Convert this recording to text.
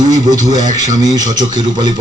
দুই বধূ এক স্বামী সচক্ষে রূপালী।